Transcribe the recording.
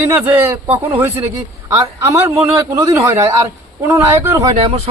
না যে কখনো হয়েছে নাকি, আর আমার মনে হয় কোনোদিন হয় নাই, আর কোনো নায়কের হয় না এমন।